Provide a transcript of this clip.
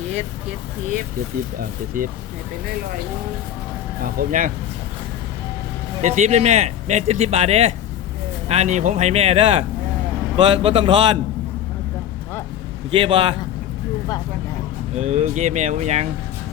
70 70 70 ให้ไปเลย100 ครบยัง70เลยแม่แม่70 บาทเด้ อันนี้ผมให้แม่เด้อ บ่ต้องทอน โอเคบ่ อยู่บ้าน เออโอเคแม่บ่เป็นหยัง